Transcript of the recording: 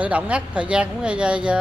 Tự động ngắt thời gian cũng.